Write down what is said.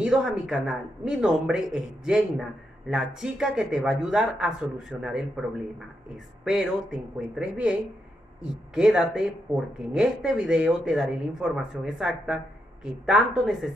Bienvenidos a mi canal, mi nombre es Jenna, la chica que te va a ayudar a solucionar el problema. Espero te encuentres bien y quédate porque en este video te daré la información exacta que tanto necesitas.